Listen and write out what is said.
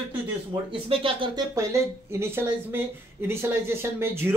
To this mode. इसमें क्या करते हैं, पहले इनिशियलाइजेशन में 0।